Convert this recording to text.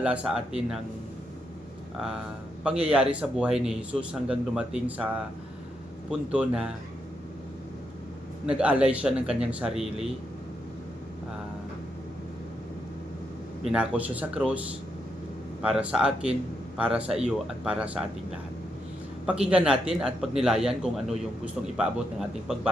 Sa atin ng pangyayari sa buhay ni Jesus hanggang dumating sa punto na nag-alay siya ng kanyang sarili. Pinako siya sa krus para sa akin, para sa iyo, at para sa ating lahat. Pakinggan natin at pagnilayan kung ano yung gustong ipaabot ng ating pagbasa.